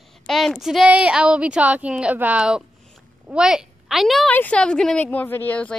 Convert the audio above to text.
And today I will be talking about what I know I said I was going to make more videos.